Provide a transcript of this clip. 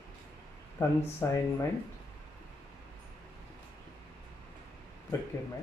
Consignment procurement.